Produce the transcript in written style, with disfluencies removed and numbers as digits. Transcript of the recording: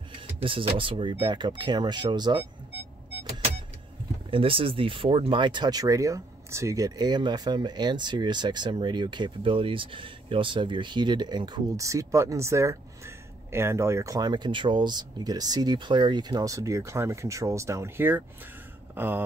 This is also where your backup camera shows up. And this is the Ford MyTouch radio. So you get AM, FM, and Sirius XM radio capabilities. You also have your heated and cooled seat buttons there and all your climate controls. You get a CD player. You can also do your climate controls down here.